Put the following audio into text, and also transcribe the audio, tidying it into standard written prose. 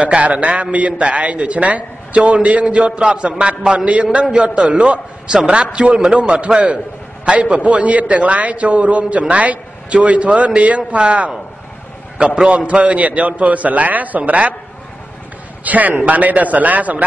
ករណាមានតែឯងដូច្នេះ ចូលនាងយកទ្រព្យសម្បត្តិរបស់នាងហ្នឹងយកទៅលក់សម្រាប់ជួលមនុស្សមកធ្វើ ហើយពពួកញាតិទាំងឡាយចូលរួមចំណែកជួយធ្វើនាងផង ក៏ព្រមធ្វើញាតិញោម ធ្វើសាលាសម្រាប់ឆាន់ បានន័យថាសាលាសម្រាប់